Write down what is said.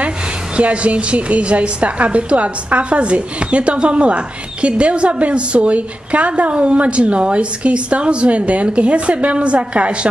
Que a gente já está habituados a fazer. Então vamos lá. Que Deus abençoe cada uma de nós que estamos vendendo, que recebemos a caixa.